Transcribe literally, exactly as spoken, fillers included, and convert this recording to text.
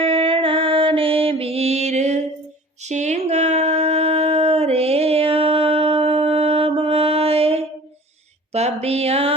भैणां ने वीर शिंगारेआ माए। भाबियां।